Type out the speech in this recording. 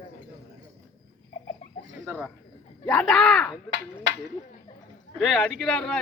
எந்திரா. ஏண்டா? டேய், அடிக்கிறாரா?